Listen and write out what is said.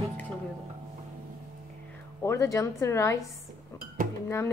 Çalıyordu. Orada Jonathan Rice bilmem ne.